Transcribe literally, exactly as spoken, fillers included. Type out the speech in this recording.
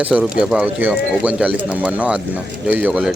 સો રૂપિયા ભાવ થયો ઓગણચાલીસ નંબરનો આજનો. જોઈ લો ક્વોલિટી.